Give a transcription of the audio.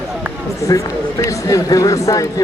Сепаратистів, диверсантів.